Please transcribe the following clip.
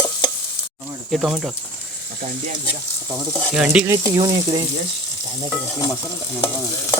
हे टोमॅटो, हे अंडी खायची घेऊन ये इकडे. मसाला.